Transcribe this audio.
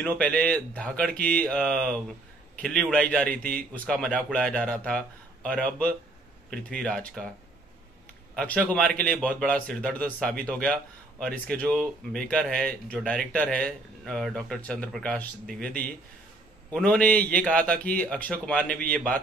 दिनों पहले धाकड़ की खिल्ली उड़ाई जा रही थी, उसका मजाक उड़ाया जा रहा था, और अब पृथ्वीराज का अक्षय कुमार के लिए बहुत बड़ा सिरदर्द साबित हो गया। और इसके जो मेकर है, जो डायरेक्टर है डॉक्टर चंद्र प्रकाश द्विवेदी, उन्होंने ये कहा था कि अक्षय कुमार ने भी ये बात।